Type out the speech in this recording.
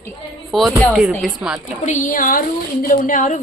450 rupees మాత్రం. ఇప్పుడు ఈ ఆరు, ఇందులో ఉండే ఆరు.